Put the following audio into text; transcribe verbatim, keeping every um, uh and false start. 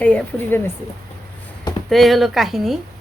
খাইয়া ফুরি বানাইছে। তো এই হলো কাহিনী।